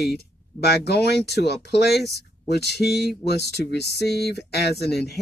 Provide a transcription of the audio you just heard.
By going to a place which he was to receive as an inheritance.